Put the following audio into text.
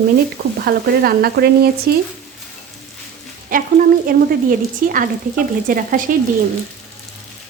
Minute খুব ভালো করে রান্না করে নিয়েছি। এখন আমি এর মধ্যে দিয়ে দিচ্ছি আগে থেকে ভেজে রাখা সেই ডিম।